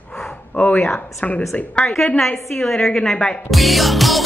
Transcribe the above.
Oh yeah, it's time to go to sleep. All right, good night. See you later. Good night, bye.